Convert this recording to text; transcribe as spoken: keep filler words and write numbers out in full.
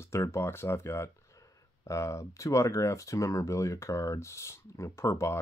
The third box I've got uh, two autographs, two memorabilia cards, you know, per box.